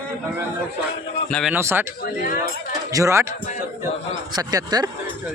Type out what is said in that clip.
99600877.